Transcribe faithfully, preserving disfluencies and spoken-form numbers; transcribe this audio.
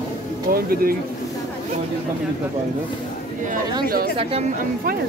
Unbedingt. Und jetzt haben wir nicht dabei, ne? Ja, ich gesagt am, am Feuer.